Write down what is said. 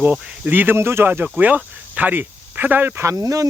리듬도 좋아졌고요. 다리 페달 밟는